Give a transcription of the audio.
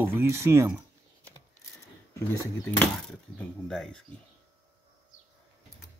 Aqui em cima. Deixa eu ver se aqui tem marca, aqui tem com 10 aqui.